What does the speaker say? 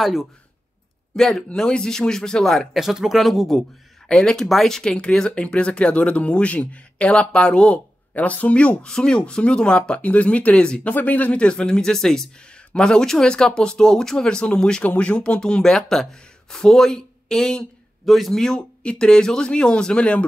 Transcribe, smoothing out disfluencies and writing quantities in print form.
Velho, não existe Mugen pra celular. É só tu procurar no Google. A Elecbyte, que é a empresa criadora do Mugen, ela parou, ela sumiu do mapa em 2013. Não foi bem em 2013, foi em 2016. Mas a última vez que ela postou a última versão do Mugen, que é o Mugen 1.1 Beta, foi em 2013 ou 2011, não me lembro.